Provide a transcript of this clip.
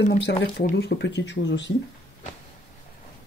Me servir pour d'autres petites choses aussi.